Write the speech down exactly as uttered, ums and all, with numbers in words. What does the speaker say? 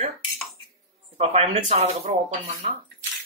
இப்போ five minutes ஆனதுக்கப்புறம் open பண்ணால்.